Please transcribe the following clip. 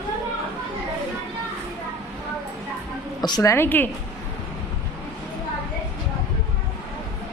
వస్తుందా నీకు?